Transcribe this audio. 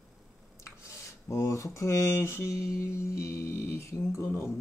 뭐 소켓이 휜 건 없.